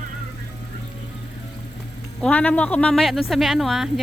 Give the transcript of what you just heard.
Kuha na mo ako mamaya dun sa may ano ah.